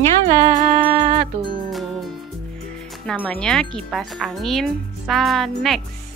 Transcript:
Nyala tuh. Namanya kipas angin Sanex.